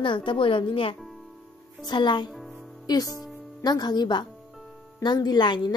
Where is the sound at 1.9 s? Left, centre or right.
Left.